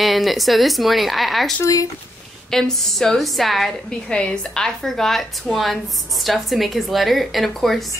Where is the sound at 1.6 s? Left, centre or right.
Left.